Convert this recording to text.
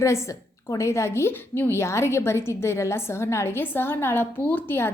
ಕೊನೆಯದಾಗಿ ನೀವು ಯಾರಿಗೆ ಬರಿತಿದ್ದೀರಲ್ಲ ಸಹನಾಳಿಗೆ, ಸಹನಾಳ ಪೂರ್ತಿ.